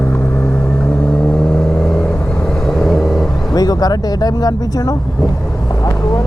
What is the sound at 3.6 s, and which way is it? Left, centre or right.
Speech, left.